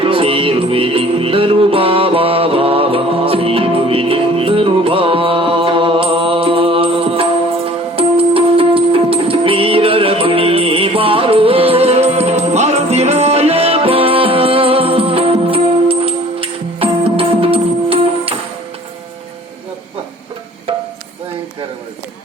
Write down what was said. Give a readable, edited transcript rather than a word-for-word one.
ಸೇರುವೆ ನಿನ್ನನು ಬಾ ಬಾ ಬಾ ಬಾ, ಸೇರುವೆ ನಿನ್ನನು ಬಾ. ವೀರರ ಮಣಿಯೇ ಬಾರೋ, ಮಾರುತಿರಾಯ ಬಾ. ಯಪ್ಪ, ಭಯಂಕರ.